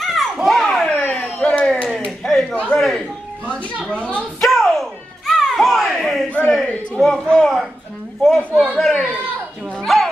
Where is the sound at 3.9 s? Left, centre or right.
Left.